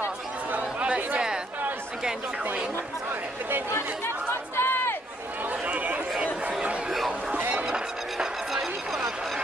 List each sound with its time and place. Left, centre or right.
0.5 s chatter: right
3.7 s chatter: left
5.5 s run: right
7.5 s a sound: centre